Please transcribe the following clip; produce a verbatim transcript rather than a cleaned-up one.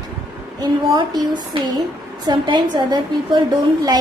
In what you say. Sometimes other people don't like.